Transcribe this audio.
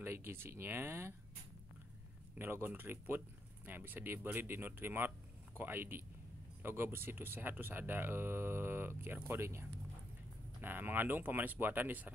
Nilai gizinya. Ini logo Nutrifood. Nah, bisa dibeli di Nutrimart Co.id. Logo bersih itu sehat, terus ada QR kodenya. Nah, mengandung pemanis buatan.